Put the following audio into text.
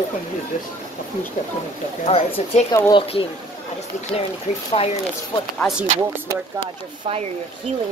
Just a few steps in it, okay? All right, so take a walk in. I just declare and decree fire in his foot as he walks, Lord God, your fire, your healing.